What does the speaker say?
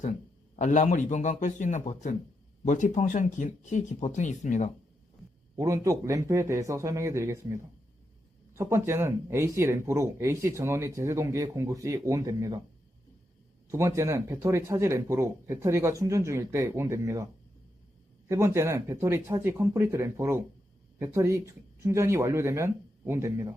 알람을 2분간 끌 수 있는 버튼, multifunction key 버튼이 있습니다. 오른쪽 램프에 대해서 설명해 드리겠습니다. 첫 번째는 AC 램프로 AC 전원이 제세동기에 공급 시 ON 됩니다. 두 번째는 battery charge 램프로 배터리가 충전 중일 때 ON 됩니다. 세 번째는 battery charge complete 램프로 배터리 충전이 완료되면 ON 됩니다.